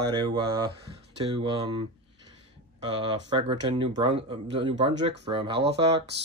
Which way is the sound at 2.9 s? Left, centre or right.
Centre.